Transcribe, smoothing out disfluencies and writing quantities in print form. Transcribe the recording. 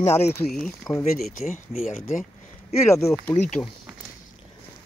Qui, come vedete, verde, io l'avevo pulito.